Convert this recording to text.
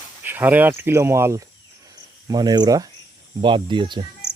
8.5 kilo মাল মানে ওরা বাদ দিয়েছে।